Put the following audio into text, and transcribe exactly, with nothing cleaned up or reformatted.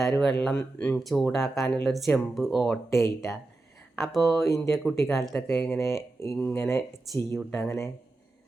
ഒരു വെള്ളം ചൂടാക്കാനുള്ളൊരു ചെമ്പ് ഓട്ടയായിട്ടാണ്. അപ്പോൾ എന്റെ കുട്ടിക്കാലത്തൊക്കെ ഇങ്ങനെ ഇങ്ങനെ ചെയ്യൂട്ടോ അങ്ങനെ.